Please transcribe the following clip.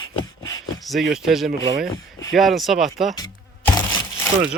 Size göstereceğim uygulamayı. Yarın sabah da sonucunu.